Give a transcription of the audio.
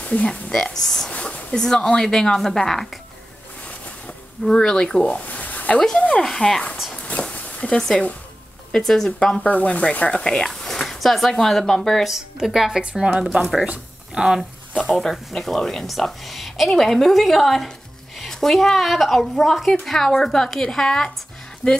We have this. This is the only thing on the back. Really cool. I wish it had a hat. It does say, it says bumper windbreaker. Okay, yeah. So that's like one of the bumpers, the graphics from one of the bumpers on the older Nickelodeon stuff. Anyway, moving on. We have a Rocket Power bucket hat. This